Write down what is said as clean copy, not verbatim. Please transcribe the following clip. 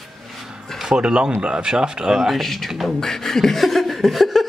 For the long drive shaft. And it's too long.